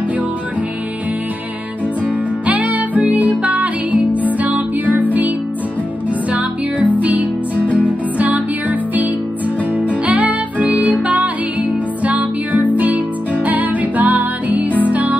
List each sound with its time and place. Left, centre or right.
2.4 s music: right
6.0 s music: right